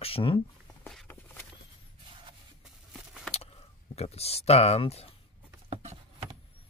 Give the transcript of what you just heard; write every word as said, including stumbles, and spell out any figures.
We got the stand.